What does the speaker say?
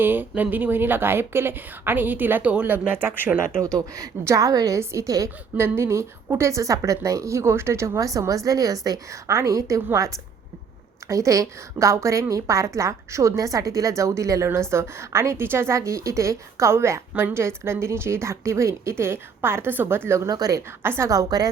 नंदिनी वहिनीला गायब केले आणि तिला तो लग्नाचा क्षण आठवतो. ज्या वेळेस इथे नंदिनी कुठेच सापडत नाही ही गोष्ट जेव्हा समजलेली असते आणि तेव्हाच इथे गावकऱ्यांनी पार्थला शोधण्यासाठी तिला जाऊ दिलेलं नसतं आणि तिच्या जागी इथे काव्या म्हणजेच नंदिनीची धाकटी बहीण इथे पार्थसोबत लग्न करेल असा गावकऱ्या.